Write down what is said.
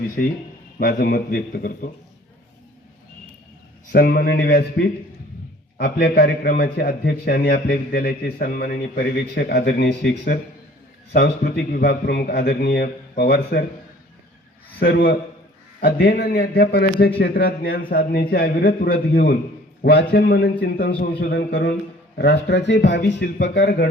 विषयी माझं मत व्यक्त करतो. सन्माननीय व्यासपीठ, आपल्या कार्यक्रमाचे अध्यक्ष आणि आपल्या विद्यालयाचे सन्माननीय पर्यवेक्षक आदरणीय शेख सर, सांस्कृतिक विभाग प्रमुख आदरणीय पवार सर, सर्व अध्ययन आणि अध्यापनाच्या क्षेत्रात ज्ञान साधनेचे अविरत व्रत घेऊन वाचन, मनन, चिंतन, संशोधन करून राष्ट्राचे भावी शिल्पकार.